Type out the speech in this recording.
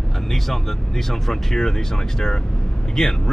A Nissan, the Nissan Frontier, the Nissan Xterra. Again,